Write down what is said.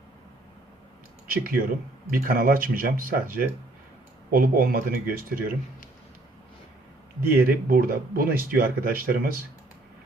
Çıkıyorum. Bir kanal açmayacağım. Sadece olup olmadığını gösteriyorum. Diğeri burada. Bunu istiyor arkadaşlarımız.